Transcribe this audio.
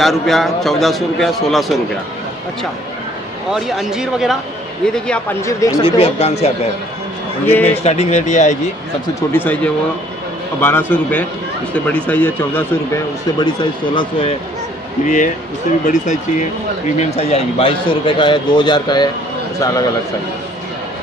1000 रुपया, 1400 रुपया, 1600 रुपया। अच्छा, और ये अंजीर वगैरह, ये देखिए आप अंजीर देख सकते हो। अंजीर भी अफगान से आता है। अंजीर में स्टार्टिंग रेट ये आएगी, सबसे छोटी साइज है वो 1200 रुपये, उससे बड़ी साइज है 1400 रुपये, उससे बड़ी साइज 1600 है। फिर ये उससे भी बड़ी साइज चाहिए, प्रीमियम साइज आएगी 2200 रुपये का है, 2000 का है, ऐसा अलग अलग साइज।